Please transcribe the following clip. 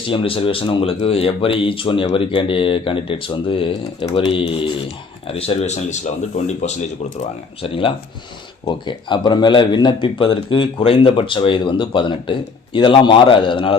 STM reservation உங்களுக்கு every each one every candidates வந்து every reservation லிஸ்ட்டில் வந்து 20% கொடுத்துருவாங்க. சரிங்களா? ஓகே. அப்புறமேல விண்ணப்பிப்பதற்கு குறைந்தபட்ச வயது வந்து 18. இதெல்லாம் மாறாது. அதனால.